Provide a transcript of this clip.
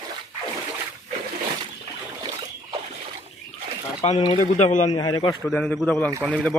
আর পানির মধ্যে গুদা পোলান নিয়ে হারে কষ্ট দেন, গুদা পোলান কনে।